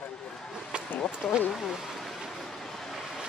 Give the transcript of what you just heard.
មកទៅ។